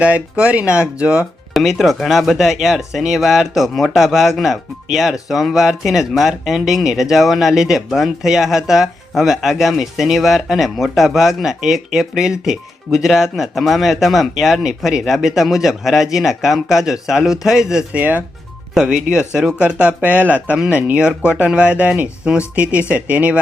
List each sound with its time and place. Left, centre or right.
0.0 s speech: right
1.5 s speech: centre
17.9 s speech: right
18.7 s speech: centre